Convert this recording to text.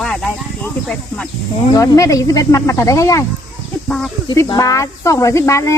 ว่าได้21มัด ยอดไม่ได้21มัดมัดเท่าไดคะยาย10 บาท 10 บาท210 บาทเลย.